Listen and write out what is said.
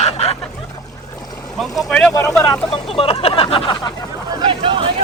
બંકો પડ્યો બરોબર, આ તો બંકો બરોબર.